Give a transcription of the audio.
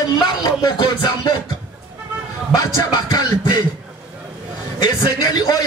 Mbango mokonzi ya mboka batya bakale te, esengeli oyo.